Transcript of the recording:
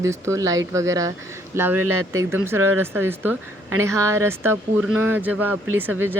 दिसतो. लाईट वगैरे लावलेला आहे, ते एकदम सरळ रस्ता दिसतो. आणि हा रस्ता पूर्ण जेव्हा आपली 26.